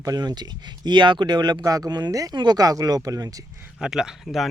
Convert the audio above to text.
నుంచి ఈ ఆకు డెవలప్ కాకముందే ఇంకొక ఆకు లోపల నుంచి అట్లా దాన్ని.